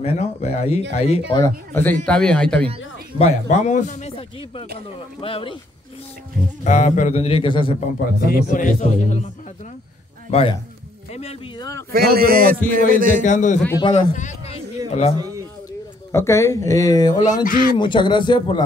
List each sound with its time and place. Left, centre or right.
0.0 s a man's voice: left
1.4 s speech: centre
3.2 s a man's voice: left
6.6 s a man's voice: left
8.3 s a man's voice: left
10.3 s a man's voice: left
11.9 s a man's voice: right
13.2 s a man's voice: left
15.1 s a man's voice: centre
16.1 s speech: centre
17.2 s a man's voice: left
17.7 s a man's voice: left